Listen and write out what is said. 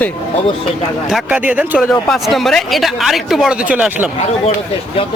অবশ্যই টাকা। ধাক্কা দিয়ে দেন, চলে যাবো 5 নম্বরে। এটা আরেকটু বড়তে চলে আসলাম। আরো বড় যত।